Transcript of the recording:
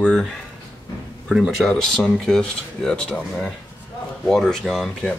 We're pretty much out of Sunkist. Yeah, it's down there. Water's gone, can't